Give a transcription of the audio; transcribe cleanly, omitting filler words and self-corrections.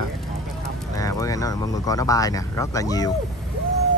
Nè, mọi người coi nó bay nè, rất là nhiều.